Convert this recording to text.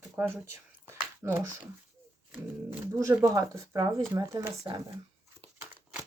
То кажуть, ношу. Дуже багато справ візьмете на себе.